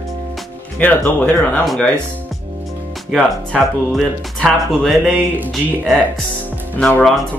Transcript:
You got a double hitter on that one, guys. You got Tapu Lele GX. And now we're on to